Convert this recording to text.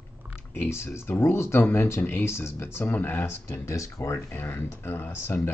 Aces. The rules don't mention aces, but someone asked in Discord, and Sundog